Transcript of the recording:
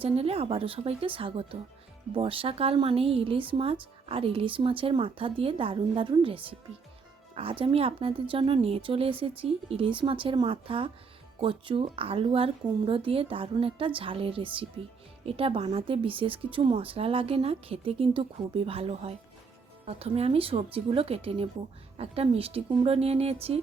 চ্যানেলে আবারও সবাইকে স্বাগত। বর্ষাকাল মানেই ইলিশ মাছ আর ইলিশ মাছের মাথা দিয়ে দারুণ দারুণ রেসিপি। আজ আমি আপনাদের জন্য নিয়ে চলে এসেছি ইলিশ মাছের মাথা, কচু, আলু আর কুমড়ো দিয়ে দারুণ একটা ঝালের রেসিপি। এটা বানাতে বিশেষ কিছু মশলা লাগে না, খেতে কিন্তু খুবই ভালো হয়। প্রথমে আমি সবজিগুলো কেটে নেব। একটা মিষ্টি কুমড়ো নিয়ে নিয়েছি।